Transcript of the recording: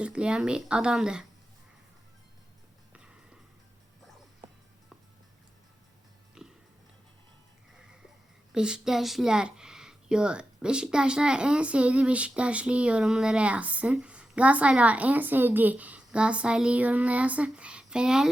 Sırtlayan bir adamdı. Beşiktaşlılar en sevdiği Beşiktaşlıyı yorumlara yazsın. Galatasaraylılar en sevdiği Galatasaraylıyı yorumlara yazsın. Fenerli.